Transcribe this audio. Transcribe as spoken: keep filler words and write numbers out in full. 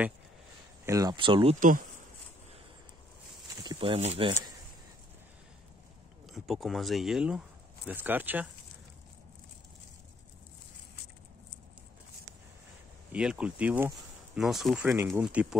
En lo absoluto. Aquí podemos ver un poco más de hielo, de escarcha, y el cultivo no sufre ningún tipo.